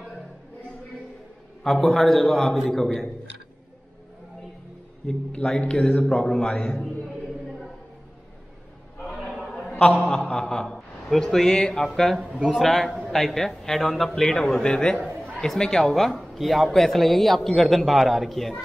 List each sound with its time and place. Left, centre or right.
1.6 s a man's voice: centre
5.0 s a man's voice: centre
9.0 s a sound: centre
9.4 s a sound: centre
12.5 s a man's voice: centre
15.0 s chatter: right
15.3 s a man's voice: centre